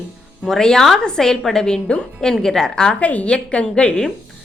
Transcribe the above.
முறையாக செயல்பட வேண்டும் என்கிறார். ஆக இயக்கங்கள்